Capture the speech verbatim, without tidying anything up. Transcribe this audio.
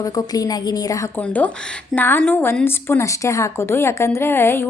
ಕ್ಲೀನಾಗಿ ನೀರು ಹಾಕ್ಕೊಂಡು. ನಾನು ಒಂದು ಸ್ಪೂನ್ ಅಷ್ಟೇ ಹಾಕೋದು, ಯಾಕಂದರೆ.